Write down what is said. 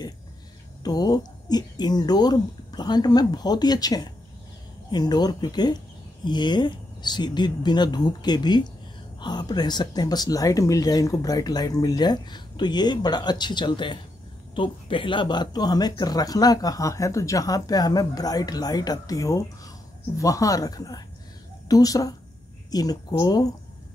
तो ये indoor plant में बहुत ही अच्छे हैं इंडोर, क्योंकि ये सीधी बिना धूप के भी आप रह सकते हैं, बस लाइट मिल जाए इनको, ब्राइट लाइट मिल जाए तो ये बड़ा अच्छे चलते हैं। तो पहला बात तो हमें रखना कहाँ है, तो जहाँ पे हमें ब्राइट लाइट आती हो वहाँ रखना है। दूसरा, इनको